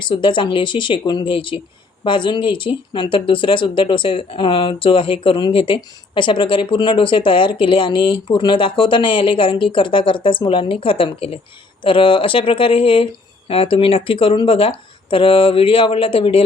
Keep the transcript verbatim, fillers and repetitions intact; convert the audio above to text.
सुद्धा चांगली अशी शेकून घ्यायची, भाजून घ्यायची. नंतर दुसरासुद्धा डोसा जो आहे करून घेते. अशा प्रकारे पूर्ण डोसे तयार केले आणि पूर्ण दाखवता नाही आले, कारण की करता करताच मुलांनी खतम केले. तर अशा प्रकारे हे तुम्ही नक्की करून बघा. तर व्हिडिओ आवडला तर व्हिडिओ.